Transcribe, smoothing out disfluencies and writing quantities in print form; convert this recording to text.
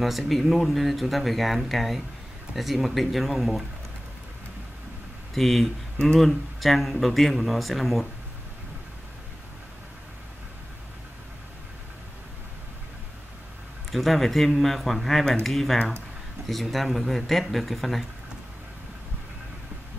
Nó sẽ bị null nên chúng ta phải gán cái giá trị mặc định cho nó bằng 1. Thì luôn luôn trang đầu tiên của nó sẽ là 1. Chúng ta phải thêm khoảng 2 bản ghi vào thì chúng ta mới có thể test được cái phần này.